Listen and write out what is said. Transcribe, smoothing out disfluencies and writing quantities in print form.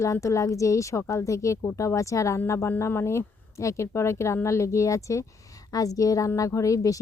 ক্লান্ত লাগছে এই সকাল থেকে কোটা বাছা, রান্না বান্না, মানে একের পর এক রান্না লেগেই আছে। আজকে রান্নাঘরেই বেশি।